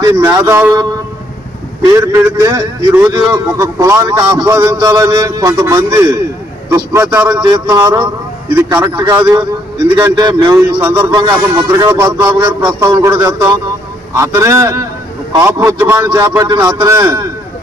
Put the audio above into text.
మేధావి పేరు పెడితే ఈ రోజు ఒక కులానికి ఆస్వాదించాలని కొంతమంది దుష్ప్రచారం చేస్తున్నారు. ఇది కరెక్ట్ కాదు. ఎందుకంటే మేము ఈ సందర్భంగా అసలు ముద్రగడ పద్మనాభ గారి ప్రస్తావన కూడా తెస్తాం. అతనే కాపు ఉద్యమాన్ని చేపట్టిన అతనే.